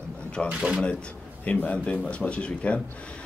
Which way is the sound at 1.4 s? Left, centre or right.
Left.